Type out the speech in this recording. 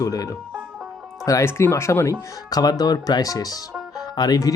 চলে এলো। আর আইসক্রিম আসা মানেই খাবার দাবার প্রায় শেষ। আর এই।